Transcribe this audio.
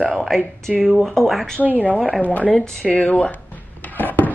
So I do, oh, actually, you know what? I wanted to